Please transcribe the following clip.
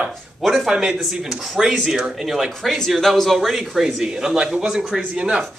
What if I made this even crazier, and you're like, crazier? That was already crazy. And I'm like, it wasn't crazy enough.